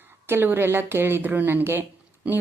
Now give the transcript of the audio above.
ಕೆಲವರೆಲ್ಲ ಕೇಳಿದರು ನನಗೆ. ನೀವು.